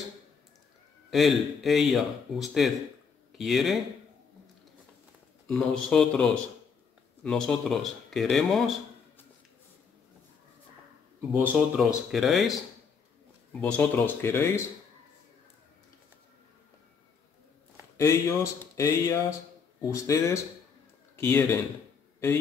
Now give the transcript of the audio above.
Él, ella, usted quiere. Nosotros, nosotros queremos. Vosotros queréis. Vosotros queréis. Ellos, ellas, ustedes quieren.